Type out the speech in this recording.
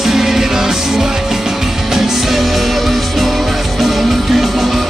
In a sweat. They say there is no rest for the wicked one.